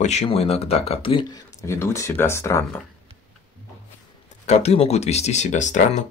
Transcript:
Почему иногда коты ведут себя странно? Коты могут вести себя странно.